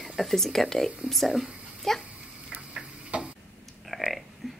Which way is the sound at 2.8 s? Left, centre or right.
Right.